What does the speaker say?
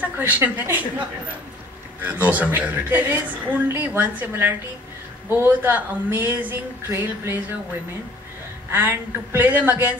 Question है? There is no similarity. There is only one similarity. Both are amazing trailblazer women, and to play them against.